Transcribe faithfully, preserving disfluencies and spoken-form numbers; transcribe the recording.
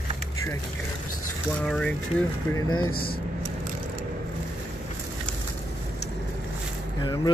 Trachycarpus is flowering too, pretty nice. And I'm really